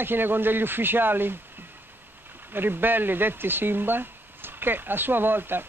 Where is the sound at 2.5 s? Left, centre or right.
Right.